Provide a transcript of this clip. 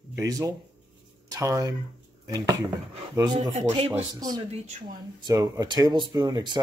Basil, thyme, and cumin. Those are the four spices. A tablespoon of each one. So a tablespoon, etc.